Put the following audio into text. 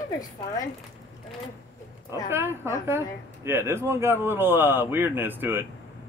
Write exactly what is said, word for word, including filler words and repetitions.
It's fine. I mean, Okay, okay. Yeah, this one got a little uh, weirdness to it.